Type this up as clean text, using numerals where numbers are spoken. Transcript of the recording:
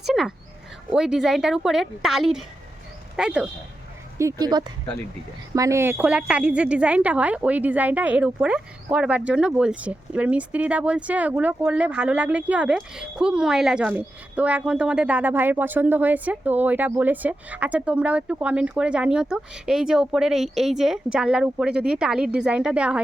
আছে না, ওই ডিজাইনটার উপরে টালির, তাই তো? কি কি কথা, টালির ডিজাইন, মানে খোলার টালির যে ডিজাইনটা হয় ওই ডিজাইনটা এর উপরে করবার জন্য বলছে। এবার মিস্ত্রিদা বলছে ওগুলো করলে ভালো লাগলে কি হবে, খুব ময়লা জমে। তো এখন তোমাদের দাদা ভাইয়ের পছন্দ হয়েছে, তো ওইটা বলেছে। আচ্ছা তোমরাও একটু কমেন্ট করে জানিও তো, এই যে ওপরের এই যে জানলার উপরে যদি টালির ডিজাইনটা দেওয়া হয়।